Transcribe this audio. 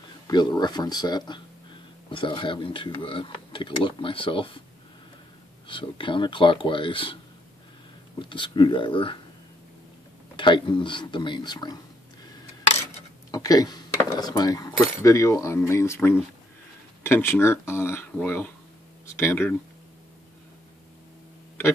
Be able to reference that without having to take a look myself. So counterclockwise with the screwdriver tightens the mainspring. Okay, that's my quick video on mainspring tensioner on a Royal Standard.